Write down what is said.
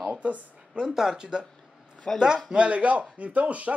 Para a Antártida. Tá? Não é legal? Então o chá.